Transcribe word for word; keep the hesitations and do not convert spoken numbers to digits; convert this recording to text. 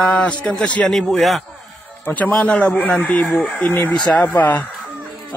Kan kasihan Ibu ya. Macam mana lah Bu nanti Ibu ini bisa apa?